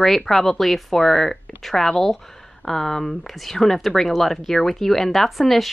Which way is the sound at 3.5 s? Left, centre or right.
Centre.